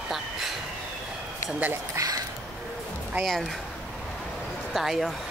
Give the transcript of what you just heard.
Tap. Sandali. Ayan. Dito tayo.